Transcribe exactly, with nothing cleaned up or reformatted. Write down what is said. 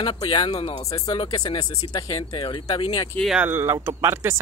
Apoyándonos, esto es lo que se necesita, gente. Ahorita vine aquí al Autopartes.